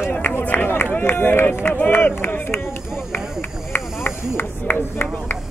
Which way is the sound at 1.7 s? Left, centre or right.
Left.